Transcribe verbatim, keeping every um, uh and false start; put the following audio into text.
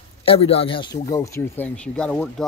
Every dog has to go through things. You gotta work dogs.